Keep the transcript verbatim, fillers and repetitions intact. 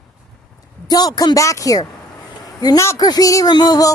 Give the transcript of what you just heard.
Don't come back here. You're not graffiti removal.